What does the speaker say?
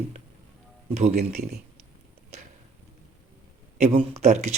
ভোগেন তিনি এবং তার কিছু।